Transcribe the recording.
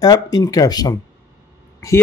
App encryption. Here